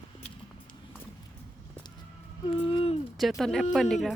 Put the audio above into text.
เจอต้นแอปเปิลอีกแล้ว